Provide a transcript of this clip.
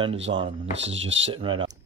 Fenders on them, and this is just sitting right up.